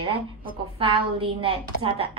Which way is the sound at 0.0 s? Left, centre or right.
Centre.